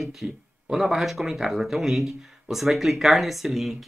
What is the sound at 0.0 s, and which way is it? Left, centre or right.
Speech, centre.